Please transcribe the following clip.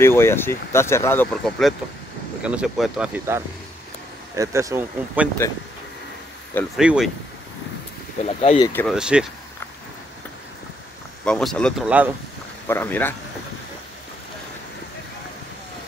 Freeway así, está cerrado por completo porque no se puede transitar. Este es un puente del freeway, de la calle, quiero decir. Vamos al otro lado para mirar.